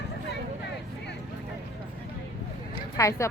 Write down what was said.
ขายเสื้อ